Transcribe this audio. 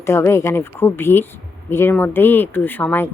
হবে, এখানে খুব ভিড়, ভিড়ের মধ্যেই একটু সময়।